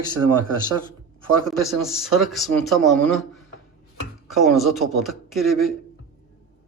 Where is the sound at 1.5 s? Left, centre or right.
Centre.